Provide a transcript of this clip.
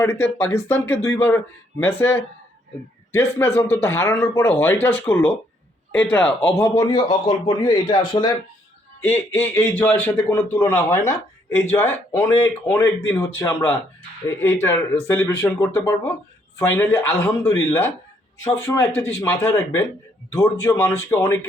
মাটিতে পাকিস্তানকে দুইবার ম্যাচে, টেস্ট ম্যাচ অন্তত হারানোর পরে হোয়াইট ওয়াশ করলো, এটা অভাবনীয়, অকল্পনীয়। এটা আসলে এই জয়ের সাথে কোনো তুলনা হয় না। এই জয় অনেক অনেক দিন হচ্ছে আমরা এইটার সেলিব্রেশন করতে পারবো। ফাইনালি আলহামদুলিল্লাহ। সবসময় একটা জিনিস মাথায় রাখবেন, ধৈর্য মানুষকে অনেক।